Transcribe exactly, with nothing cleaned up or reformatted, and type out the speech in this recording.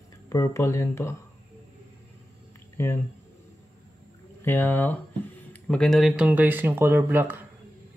Purple yan po. Ayan. Kaya maganda rin tong guys yung color black.